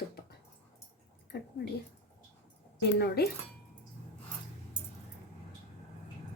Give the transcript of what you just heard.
ತುಪ್ಪ ಕಟ್ ಮಾಡಿ ನೋಡಿ.